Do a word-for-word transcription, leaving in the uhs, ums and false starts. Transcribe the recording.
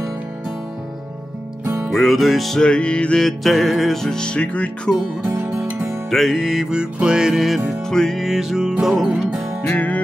Well, they say that there's a secret chord David played and it pleased the Lord. You.